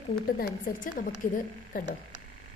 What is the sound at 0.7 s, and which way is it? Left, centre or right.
Speech, left.